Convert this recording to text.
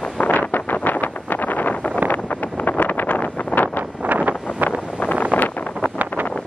(no speech)